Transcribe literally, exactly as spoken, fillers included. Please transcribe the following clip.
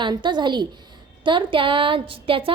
शांत झाली तर त्या त्याचा.